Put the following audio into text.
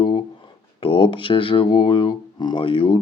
топче живую мою.